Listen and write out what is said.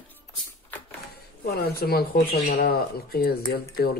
Voilà نتوما الخوت على القياس ديال الطيور.